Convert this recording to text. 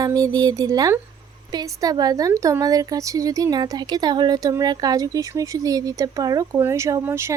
আমি দিয়ে দিলাম পেস্তা বাদাম। তোমাদের কাছে যদি না থাকে তাহলে তোমরা কাজু কিশমিশও দিয়ে দিতে পারো, কোনো সমস্যা।